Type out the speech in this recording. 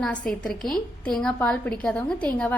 நான் சேர்த்துருக்கேன். தேங்காய் பால் பிடிக்காதவங்க தேங்காவை